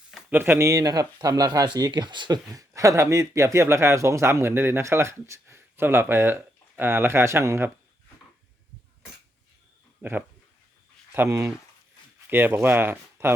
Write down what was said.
รถคันนี้นะครับทำราคาสีเกือบสุด ถ้าทำนี่เปรียบเทียบราคา2-3 หมื่นได้เลยนะครับสำหรับ ราคาช่างนะครับ ทำ แกบอกว่าถ้า